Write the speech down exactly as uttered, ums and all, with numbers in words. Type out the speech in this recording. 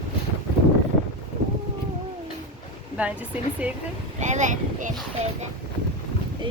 Bence seni sevdi. Evet, beni sevdi.